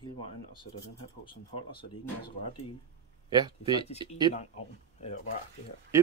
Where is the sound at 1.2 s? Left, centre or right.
Centre.